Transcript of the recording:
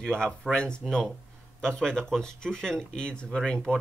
You have friends? No. That's why the constitution is very important.